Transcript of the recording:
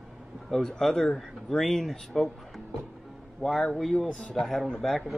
Those other green spoke wire wheels that I had on the back of the